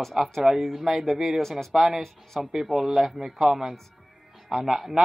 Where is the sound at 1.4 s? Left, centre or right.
Centre.